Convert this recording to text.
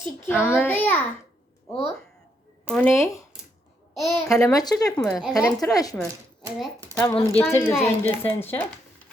Çıkıyordu ya. O. O ne? Kalem açacak mı? Evet. Kalem tıraş mı? Evet. Tamam, onu getiririz. Verdi. Önce sen şey yap.